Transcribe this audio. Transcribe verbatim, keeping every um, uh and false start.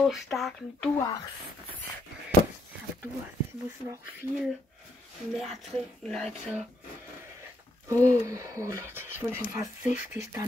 Starken Durst. Ich hab Durst. Ich muss noch viel mehr trinken, Leute. Oh, oh Leute, ich bin schon fast süchtig danach.